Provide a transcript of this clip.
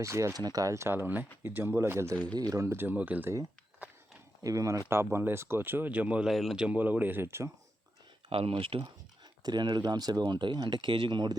చేయాల్సిన కాయలు చాలా ఉన్నాయి. ఈ జంబోలోకి వెళ్తాయి, ఇది ఈ రెండు జంబోకి వెళ్తాయి. ఇవి మనకు టాప్ వన్లో వేసుకోవచ్చు, జంబోలో కూడా వేసేయచ్చు. Almost 300 grams above ఉంటాయి. అంటే కేజీకి 3.